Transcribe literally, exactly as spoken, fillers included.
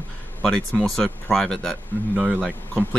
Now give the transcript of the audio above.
but it's more so private that no like complete.